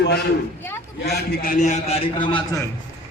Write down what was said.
या ठिकाणी या कार्यक्रमाचं.